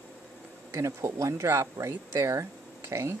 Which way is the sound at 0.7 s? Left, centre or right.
Right.